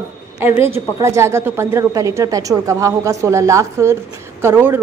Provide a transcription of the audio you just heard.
Average पकड़ा जाएगा तो 15 रुपए लीटर पेट्रोल का भाव होगा। 16 लाख करोड़।